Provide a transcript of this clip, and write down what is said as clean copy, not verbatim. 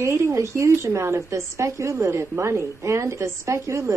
Creating a huge amount of the speculative money, and the speculative.